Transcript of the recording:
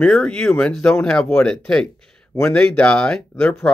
Mere humans don't have what it takes. When they die, their